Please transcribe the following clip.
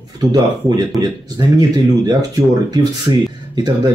Туда входят знаменитые люди, актеры, певцы и так далее.